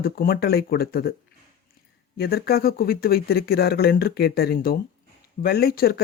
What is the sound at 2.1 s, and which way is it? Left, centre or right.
Speech, left.